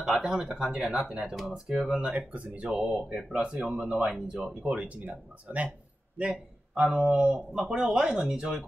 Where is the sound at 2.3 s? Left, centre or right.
Right.